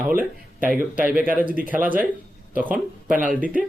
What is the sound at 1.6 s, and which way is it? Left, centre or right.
Speech, right.